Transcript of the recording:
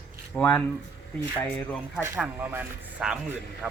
ประมาณตีไปรวมค่าช่างประมาณ30,000ครับ